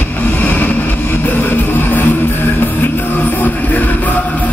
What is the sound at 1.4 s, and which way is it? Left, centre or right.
Music, left.